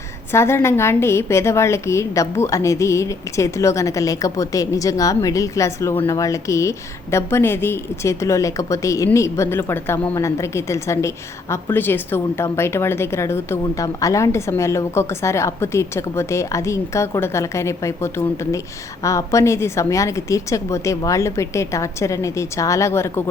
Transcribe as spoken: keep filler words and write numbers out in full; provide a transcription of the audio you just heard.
సాధారణంగా అండి పేదవాళ్ళకి డబ్బు అనేది చేతిలో గనక లేకపోతే, నిజంగా మిడిల్ క్లాస్లో ఉన్న వాళ్ళకి డబ్బు అనేది చేతిలో లేకపోతే ఎన్ని ఇబ్బందులు పడతామో మనందరికీ తెలుసండి. అప్పులు చేస్తూ ఉంటాం, బయట వాళ్ళ దగ్గర అడుగుతూ ఉంటాం. అలాంటి సమయాల్లో ఒక్కొక్కసారి అప్పు తీర్చకపోతే అది ఇంకా కూడా తలకాయ నొప్పి అయిపోతూ ఉంటుంది. ఆ అప్పు అనేది సమయానికి తీర్చకపోతే వాళ్ళు పెట్టే టార్చర్ అనేది చాలా వరకు.